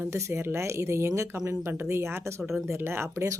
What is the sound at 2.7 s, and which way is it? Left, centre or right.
Speech, right.